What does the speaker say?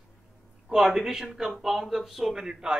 Coordination compounds of so many types.